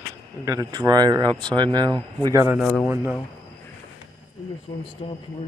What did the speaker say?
We got a dryer outside now. We got another one though. This one stopped working.